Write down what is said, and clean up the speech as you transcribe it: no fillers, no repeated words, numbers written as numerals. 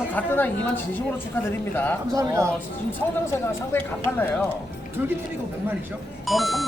가뜩나 2만 진심으로 축하드립니다. 감사합니다. 지금 성장세가 상당히 가팔라요. 졸기TV가 몇 마리죠? 저는 3만.